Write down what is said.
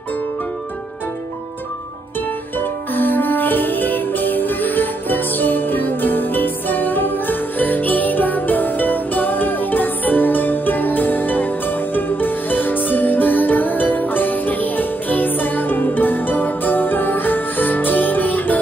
あの日見渡したの理想、今も思い出すんだ。砂の上に刻んだ音は君。